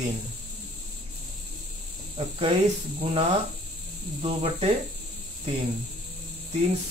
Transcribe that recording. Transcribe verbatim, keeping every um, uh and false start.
तीन, इक्कीस गुना दो बटे तीन, तीन।